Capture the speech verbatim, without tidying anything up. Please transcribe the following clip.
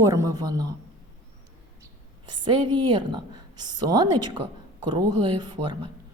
Форми воно? Все вірно, сонечко круглої форми.